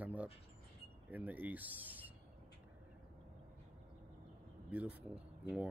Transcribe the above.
Come up in the east. Beautiful, warm.